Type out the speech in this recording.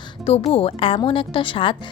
তবুও এমন একটা স্বাদ।